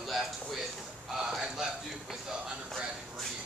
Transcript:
I left Duke with an undergrad degree.